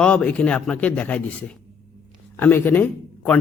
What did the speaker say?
সব এখানে আপনাকে দেখাই দিছে। আমি এখানে।